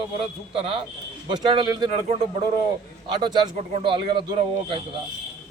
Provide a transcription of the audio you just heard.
ಬರೋದು ಸೂಕ್ತನಾ? ಬಸ್ ಸ್ಟ್ಯಾಂಡಲ್ಲಿ ಇಲ್ದು ನಡ್ಕೊಂಡು ಬಡವರು ಆಟೋ ಚಾರ್ಜ್ ಕೊಟ್ಕೊಂಡು ಅಲ್ಲಿಗೆಲ್ಲ ದೂರ ಹೋಗೋಕ್ಕಾಯ್ತದ?